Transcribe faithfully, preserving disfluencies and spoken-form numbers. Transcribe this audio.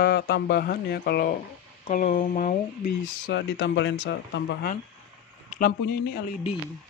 Tambahan ya, kalau kalau mau bisa ditambah lensa tambahan. Lampunya ini L E D.